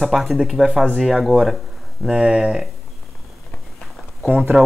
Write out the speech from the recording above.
Essa partida que vai fazer agora, né, contra